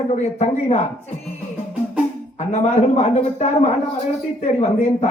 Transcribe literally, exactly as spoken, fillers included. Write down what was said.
என்னுடைய தங்கை நான். அண்ணமார்கள் ஆண்டு விட்டாரும் ஆண்ட மரத்தை தேடி வந்தேன்.